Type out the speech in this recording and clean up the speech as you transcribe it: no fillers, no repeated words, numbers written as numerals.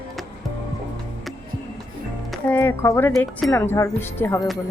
হ্যাঁ, খবরে দেখছিলাম ঝড় বৃষ্টি হবে বলে।